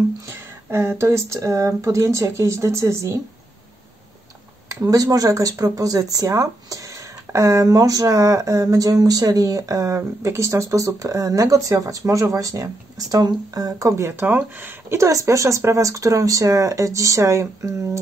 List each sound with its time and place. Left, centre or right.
0.3 s speech: right
4.6 s speech: right
14.0 s speech: right
15.0 s speech: right